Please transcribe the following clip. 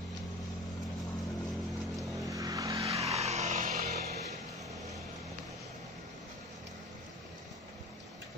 (no speech)